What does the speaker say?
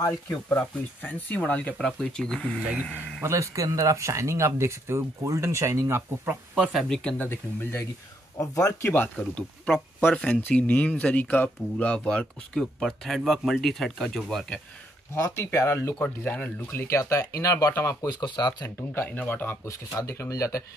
के ऊपर आपको इस फैंसी मॉडल के ऊपर आपको ये चीज़ देखने को मिल जाएगी। मतलब इसके अंदर आप शाइनिंग आप देख सकते हो, गोल्डन शाइनिंग आपको प्रॉपर फैब्रिक के अंदर देखने को मिल जाएगी। और वर्क की बात करूँ तो प्रॉपर फैंसी नीम जरी का पूरा वर्क, उसके ऊपर thread work, multi thread का जो वर्क है, बहुत ही प्यारा लुक और डिजाइनर लुक लेके आता है। इनर बॉटम आपको इसको साथ सेंटून का इनर बॉटम आपको इसके साथ देखने को मिल जाता है।